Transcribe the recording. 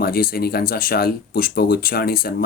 माजी सैनिकांचा शाल, पुष्पगुच्छ आणि सन्मान.